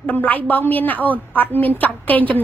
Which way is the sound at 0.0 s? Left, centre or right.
Left.